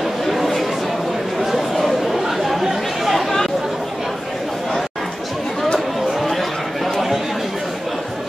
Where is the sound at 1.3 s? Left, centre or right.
Centre.